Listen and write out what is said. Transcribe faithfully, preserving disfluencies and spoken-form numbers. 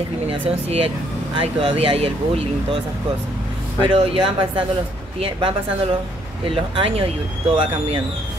Discriminación sí hay todavía, hay el bullying, todas esas cosas. Pero ya van pasando los, van pasando los, los años y todo va cambiando.